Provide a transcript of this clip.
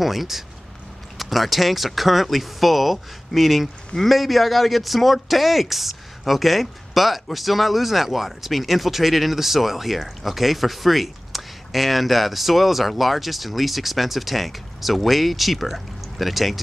Point. And our tanks are currently full, meaning maybe I got to get some more tanks, okay? But we're still not losing that water. It's being infiltrated into the soil here, okay, for free. And the soil is our largest and least expensive tank, so way cheaper than a tank to